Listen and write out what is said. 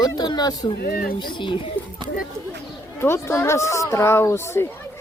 Тут у нас гусі. Тут у нас страуси.